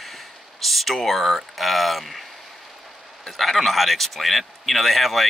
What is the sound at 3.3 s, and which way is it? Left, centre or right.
Speech, centre.